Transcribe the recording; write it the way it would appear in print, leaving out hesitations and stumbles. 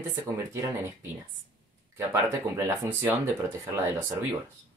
Se convirtieron en espinas, que aparte cumplen la función de protegerla de los herbívoros.